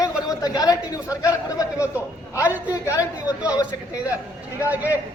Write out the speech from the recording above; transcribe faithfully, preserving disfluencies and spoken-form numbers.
ಬರುವಂತ ಗ್ಯಾರಂಟಿ ನೀವು ಸರ್ಕಾರ ಕೊಡಬೇಕು ಇವತ್ತು. ಆ ರೀತಿ ಗ್ಯಾರಂಟಿ ಇವತ್ತು ಅವಶ್ಯಕತೆ ಇದೆ. ಹೀಗಾಗಿ.